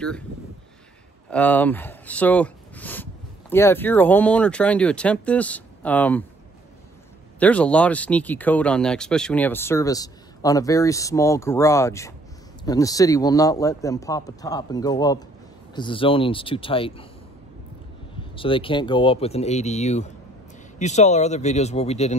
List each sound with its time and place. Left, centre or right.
1.3 s speech: centre
7.3 s speech: centre
18.3 s speech: centre